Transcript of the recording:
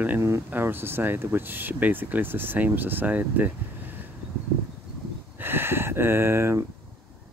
In our society, which basically is the same society.